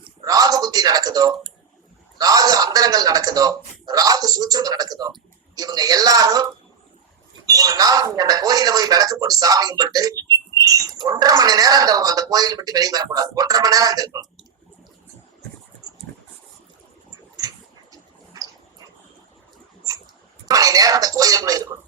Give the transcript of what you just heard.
ராகு புத்தி நடக்குதோ, ராகு அந்தரங்கள் நடக்குதோ, ராகு சூட்சமம் நடக்குதோ, இவங்க எல்லாரும் ஒரு நாள் நீங்க அந்த கோயில போய் விளக்கு போட்டு சாமி கும்பிட்டு 1.5 மணி நேரம் அந்த கோயிலை விட்டு வெளியே வரக்கூடாது. 1.5 மணி நேரம் அங்க இருக்கணும். மணி நேரம் அந்த கோயிலுக்குள்ள இருக்கணும்.